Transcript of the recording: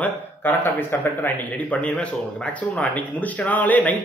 Current affairs content நான் இன்னைக்கு ready பண்ணிடுவேன். ஸோ உங்களுக்கு மேக்ஸிமம் நான் இன்னைக்கு முடிச்சிட்டனாலே நைட்.